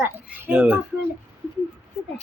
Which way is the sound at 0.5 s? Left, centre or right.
Centre.